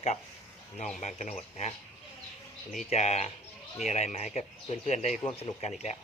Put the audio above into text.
กับน้องบางตะโนดนะฮะ วันนี้จะมีอะไรมาให้กับเพื่อนๆได้ร่วมสนุกกันอีกแล้ว